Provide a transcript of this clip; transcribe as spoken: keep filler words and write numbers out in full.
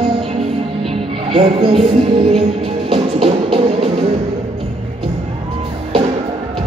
Got no fear to go.